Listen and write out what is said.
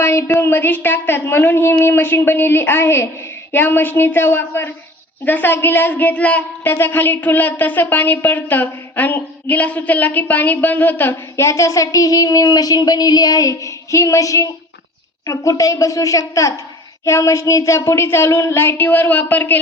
पाणी पिऊन मधीच टाकतात, म्हणून ही मी मशीन बनवली आहे. या मशनीचा वापर जसा गिलास घेतला, त्याचा खाली ठेवला तसं पाणी पडतं आणि गिलास उचलला की पाणी बंद होतं. याच्यासाठी ही मी मशीन बनवली आहे. ही मशीन कुठेही बसवू शकतात. ह्या मशनीचा पुढे चालून लाईटीवर वापर केला.